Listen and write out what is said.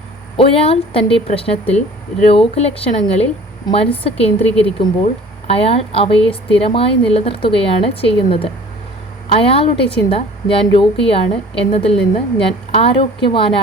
ഒരാൾ തൻ്റെ പ്രശ്നത്തിൽ, രോഗലക്ഷണങ്ങളിൽ മനസ്സ് കേന്ദ്രീകരിക്കുമ്പോൾ അയാൾ അവയെ സ്ഥിരമായി നിലനിർത്തുകയാണ് ചെയ്യുന്നത്. അയാളുടെ ചിന്ത ഞാൻ രോഗിയാണ് എന്നതിൽ നിന്ന് ഞാൻ ആരോഗ്യവാനാണ്.